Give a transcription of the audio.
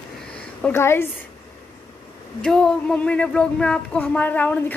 और गाइस जो मम्मी ने ब्लॉग में आपको हमारा रावण दिखा।